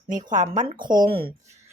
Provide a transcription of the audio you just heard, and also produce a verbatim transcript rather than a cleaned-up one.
มีความมั่นคง